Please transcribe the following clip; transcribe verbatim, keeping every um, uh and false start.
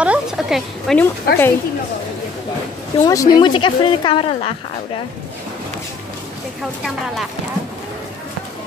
Het? Oké, maar nu... Oké. Jongens, nu moet ik even de camera laag houden. Ik hou de camera laag, ja.